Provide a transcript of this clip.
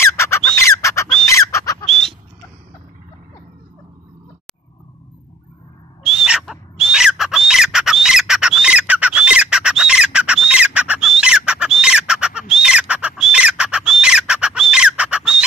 (no speech)